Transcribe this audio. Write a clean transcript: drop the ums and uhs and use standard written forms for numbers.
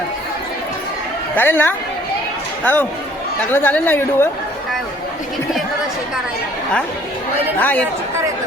चालेल ना? हो, टाकलं चालेल ना यूट्यूबवर? काय हो? किती येतं शिकारायला? हा हा, येत.